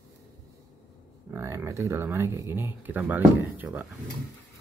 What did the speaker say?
Nah, yang matic dalamannya kayak gini. Kita balik ya, coba.